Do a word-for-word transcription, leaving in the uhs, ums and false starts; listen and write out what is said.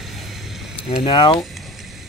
And now